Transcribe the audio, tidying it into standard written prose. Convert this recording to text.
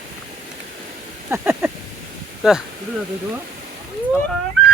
कुठे जातोय तू?